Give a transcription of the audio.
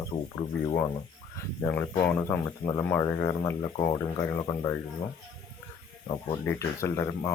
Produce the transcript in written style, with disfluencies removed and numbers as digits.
Super view ആണ്. ഞങ്ങൾ പോകുന്ന സമയത്ത് നല്ല മഴ കയറി നല്ല കോടയും കാര്യങ്ങളൊക്കെ ഉണ്ടായിരുന്നു. അപ്പോൾ ഡീറ്റെയിൽസ് എല്ലാവരും.